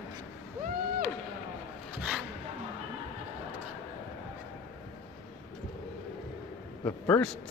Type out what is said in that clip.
The first